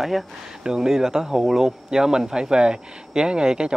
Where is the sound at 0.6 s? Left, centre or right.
Centre.